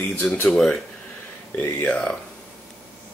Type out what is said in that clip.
Leads into a